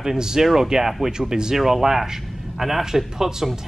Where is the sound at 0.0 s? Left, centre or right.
Centre.